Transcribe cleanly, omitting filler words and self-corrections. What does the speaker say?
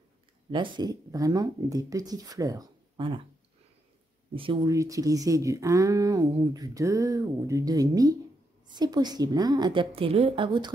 Là, c'est vraiment des petites fleurs. Voilà. Mais si vous voulez utiliser du 1 ou du 2 ou du 2,5, c'est possible, hein, adaptez-le à votre